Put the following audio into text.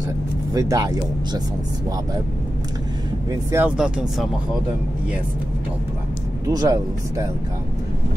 wydają, że są słabe. Więc jazda tym samochodem jest dobra. Duże lusterka.